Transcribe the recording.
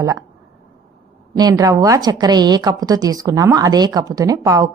నేను రవ్వ చక్కెర ఏ కప్పుతో తీసుకున్నామో అదే కప్పుతోనే పావు.